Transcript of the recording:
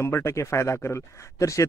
100% फायदा करेल. तर.